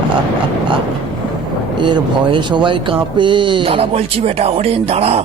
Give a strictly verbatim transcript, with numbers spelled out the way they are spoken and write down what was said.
এর ভয়ে সবাই কাঁপে। দাঁড়া বলছি বেটা হরিণ, দাঁড়া।